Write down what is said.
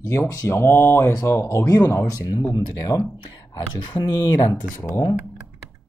이게 혹시 영어에서 어휘로 나올 수 있는 부분들이에요. 아주 흔히란 뜻으로.